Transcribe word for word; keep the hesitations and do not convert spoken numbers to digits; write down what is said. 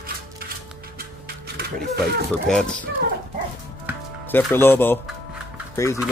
Everybody fighting for pets. Except for Lobo. Crazy.